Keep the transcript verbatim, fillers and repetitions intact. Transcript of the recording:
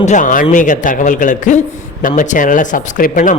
ஆன்மீக தகவல்களுக்கு நம்ம சேனலை சப்ஸ்கிரைப் பண்ண.